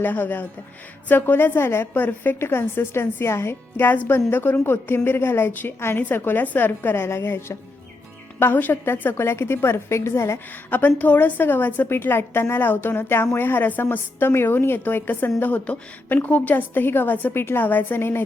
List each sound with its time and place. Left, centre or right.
0.0 s a woman's voice: left
1.5 s a woman's voice: left
8.5 s a woman's voice: left
10.7 s a woman's voice: left